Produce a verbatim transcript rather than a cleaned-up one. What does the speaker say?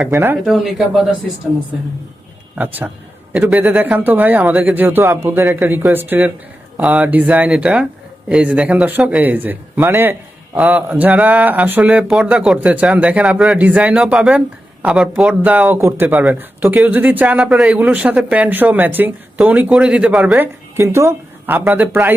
থাকবে না? এটাও নিকাব বাঁধার সিস্টেম আছে, হ্যাঁ। আচ্ছা, একটু বেঁধে দেখান তো ভাই আমাদেরকে, যেহেতু আপুদের একটা রিকোয়েস্টের ডিজাইন এটা। এই যে দেখেন দর্শক, এই যে মানে আহ, যারা আসলে পর্দা করতে চান, দেখেন আপনারা ডিজাইনও পাবেন, আবার পর্দাও করতে পারবেন। তো কেউ যদি চান আপনারা এগুলোর সাথে প্যান্ট সহ ম্যাচিং, তো উনি করে দিতে পারবে, কিন্তু আপনাদের প্রাইস।